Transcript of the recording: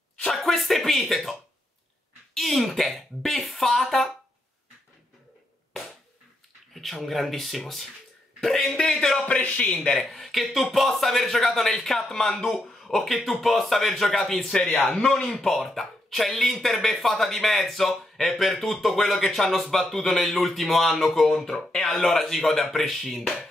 C'ha questo epiteto, Inter beffata, e c'ha un grandissimo sì. Prendetelo a prescindere che tu possa aver giocato nel Kathmandu o che tu possa aver giocato in Serie A, non importa. C'è l'Inter beffata di mezzo e per tutto quello che ci hanno sbattuto nell'ultimo anno contro. E allora si gode a prescindere.